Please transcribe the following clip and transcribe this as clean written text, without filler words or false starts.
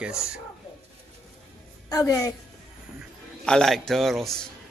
Okay. I like turtles.